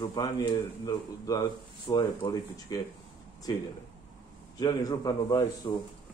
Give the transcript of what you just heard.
Županije za svoje političke ciljeve. Želim županu Bajsu.